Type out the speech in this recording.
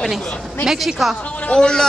Mexico. Hola.